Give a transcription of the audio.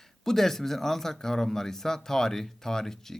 Bu dersimizin anahtar kavramları ise tarih, tarihçi,